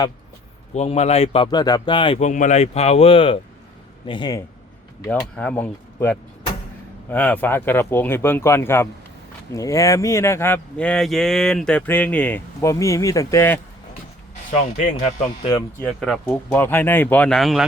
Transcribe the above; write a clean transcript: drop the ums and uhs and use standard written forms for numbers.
พวงมาลัยปรับระดับได้พวงมาลัย power นี่ เดี๋ยวหาหมองเปิด ฝากระโปรงให้เบิ่งก่อนครับ นี่แอร์มีนะครับแอร์เย็นแต่เพลงนี่บ่มีมีตั้งแต่ ช่องเพลงครับต้องเติมเกียร์กระปุกบ่ภายในบ่หนังหลัง